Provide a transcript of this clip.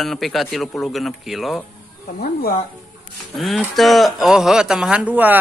Nepi ka 36 kilo. Tambahan dua. Henteu, oh heuh, tambahan dua.